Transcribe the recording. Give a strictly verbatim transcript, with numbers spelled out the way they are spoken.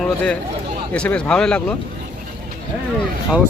অনুরোধে এসে বেশ ভালোই লাগলো। অবশ্যই।